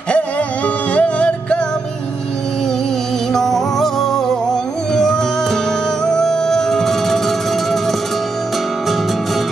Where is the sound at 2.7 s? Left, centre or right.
Centre.